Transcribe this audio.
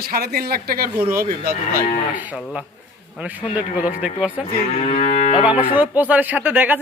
3.5 লাখ টাকার গরু হবে দাদু ভাই। মাশাআল্লাহ, অনেক সুন্দর একটি গরু দর্শক দেখতে পাচ্ছেন। তারপর আমরা শুধু প্রচারের সাথে দেখা।